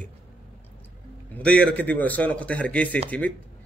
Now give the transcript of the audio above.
Muddo yar kadib way soo noqotay, Hargeysay timid.